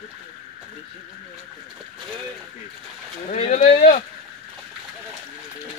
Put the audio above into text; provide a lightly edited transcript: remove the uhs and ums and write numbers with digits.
Iyo, iyo.